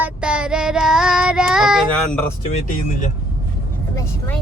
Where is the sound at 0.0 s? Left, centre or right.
Centre.